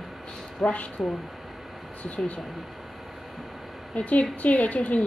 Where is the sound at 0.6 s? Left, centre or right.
Left.